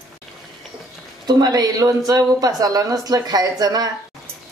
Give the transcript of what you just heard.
तुम्हाला हे लोणचं उपासाला नसलं खायचं ना.